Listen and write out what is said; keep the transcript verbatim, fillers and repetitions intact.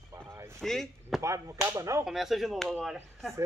E não, para, não acaba não? Começa de novo agora.